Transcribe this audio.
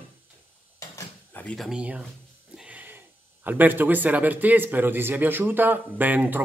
La vita mia. Alberto, questa era per te, spero ti sia piaciuta. Ben trovato.